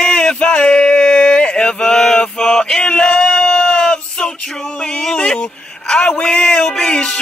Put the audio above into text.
If I ever fall in love so true, I will be sure.